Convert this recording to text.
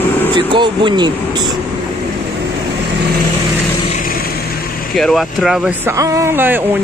Ficou bonito. Quero atravessar. Ah, lá é onde?